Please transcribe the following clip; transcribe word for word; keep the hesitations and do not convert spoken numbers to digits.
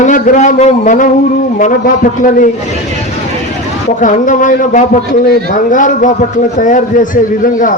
మన గ్రామం, మన ఊరు, మన బాపట్లని ఒక అందమైన బాపట్లని, బంగారు బాపట్లని తయారు చేసే విధంగా.